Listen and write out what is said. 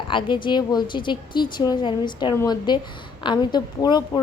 আগে যেয়ে বলছি যে কী ছিল স্যান্ডউইচটার মধ্যে। আমি তো পুরো পুরো।